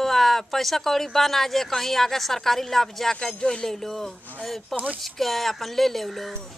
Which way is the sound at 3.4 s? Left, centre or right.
Left.